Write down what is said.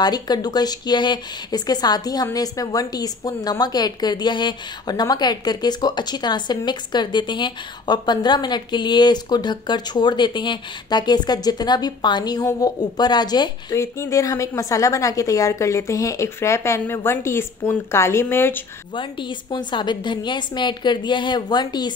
बारीक कद्दूकश किया है। इसके साथ ही हमने इसमें 1 टीस्पून नमक ऐड कर दिया है और नमक ऐड करके इसको अच्छी तरह से मिक्स कर देते हैं और 15 मिनट के लिए इसको ढककर छोड़ देते हैं ताकि इसका जितना भी पानी हो वो ऊपर आ जाए। तो इतनी देर हम एक मसाला बना के तैयार कर लेते हैं। एक फ्राई पैन में 1 टीस्पून काली मिर्च, 1 टीस्पून साबुत धनिया इसमें ऐड कर दिया है, 1 टीस्पून।